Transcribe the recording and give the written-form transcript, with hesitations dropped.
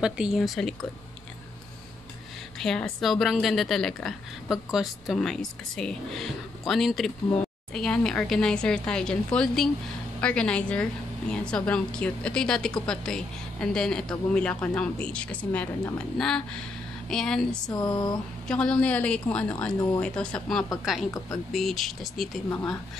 Pati yung sa likod. Ayan. Kaya sobrang ganda talaga pag customize kasi kung ano yung trip mo. Ayan, may organizer tayo dyan. Folding organizer. Ayan, sobrang cute. Ito yung dati ko pa to eh. And then, ito, bumili ako ng beige kasi meron naman na. Ayan, so, diyan ko lang nilalagay kung ano-ano. Ito sa mga pagkain ko pag beige. Tapos dito yung mga